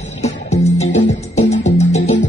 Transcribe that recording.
(no speech)